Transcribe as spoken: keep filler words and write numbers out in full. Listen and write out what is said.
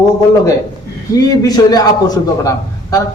লগে কি বিষয় লইয়া আপোষ হইব কারণ।